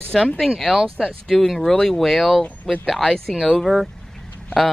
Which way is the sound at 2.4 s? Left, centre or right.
Left.